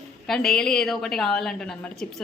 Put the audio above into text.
కానీ డైలీ ఏదో ఒకటి కావాలంటున్నాను అనమాట చిప్స్.